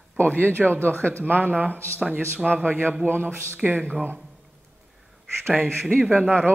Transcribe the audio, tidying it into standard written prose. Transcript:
Powiedział do hetmana Stanisława Jabłonowskiego: Szczęśliwe narody.